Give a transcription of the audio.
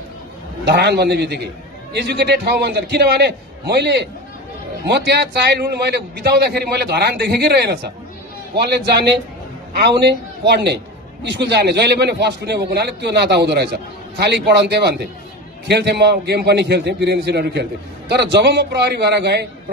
धरान भन्ने बित्तिकै एजुकेटेड ठाउँ भन्छन्, किनभने म त्यहाँ चाइल्डहुड मैले बिताउँदाखेरि मैले धरान देखेकै रहेनछ। कलेज जाने, आउने, पढ्ने, स्कुल जाने, जहिले पनि फर्स्ट हुने भएको हुनाले त्यो नाता हुँदो रहेछ। खालि पढन्थे भन्थे, खेल्थेँ म, गेम पनि खेल्थेँ, वीरेन्द्र सिंहहरू खेल्थेँ। तर जब म प्रहरी भएर गएँ।